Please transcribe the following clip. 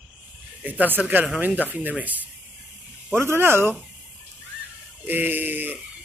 Estar cerca de los 90 a fin de mes. Por otro lado,